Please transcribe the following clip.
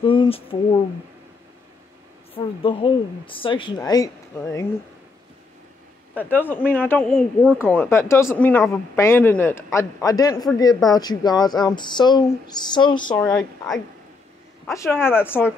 Spoons for the whole Section 8 thing. That doesn't mean I don't want to work on it. That doesn't mean I've abandoned it. I didn't forget about you guys. I'm so, so sorry. I should have had that.